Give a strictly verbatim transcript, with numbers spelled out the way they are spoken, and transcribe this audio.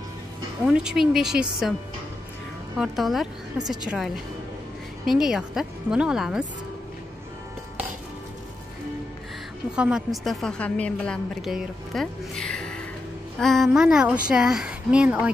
O'n uch ming besh yuz so'm. O'rtoqlar, rosa chiroyli. Menga yoqdi. Buni olamiz. Muhammad Mustafa ham men bilan birga yuribdi. Mana o'sha men.